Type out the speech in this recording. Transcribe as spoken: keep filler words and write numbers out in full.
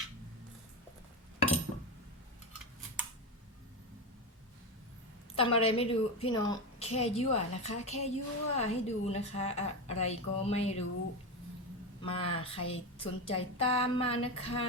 ตำอะไรไม่รู้พี่น้องแค่ยั่วนะคะ แค่ยั่วให้ดูนะคะ อะไรก็ไม่รู้ มาใครสนใจตามมานะคะ